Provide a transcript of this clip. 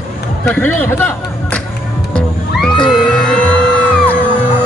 자, 강영아 가자!